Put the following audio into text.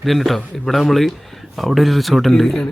ഇതുണ്ട് കേട്ടോ. ഇവിടെ നമ്മൾ അവിടെ ഒരു റിസോർട്ടുണ്ട്.